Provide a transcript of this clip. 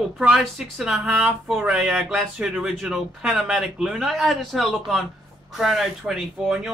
Price 6.5 for a Glashütte Original Panomatic Luna. I just had a look on Chrono 24, and you'll